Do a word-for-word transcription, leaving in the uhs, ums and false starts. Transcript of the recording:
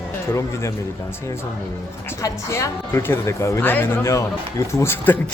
결혼기념일이랑 생일 선물을 같이. 같이야? 그렇게 해도 될까요? 왜냐면은요, 이거 두 번 샀다는.